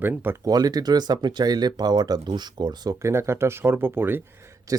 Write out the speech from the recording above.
But quality dress আপনি চাইলে পাওয়াটা দুষ্কর। সো কেনাকাটা সর্বোপরি।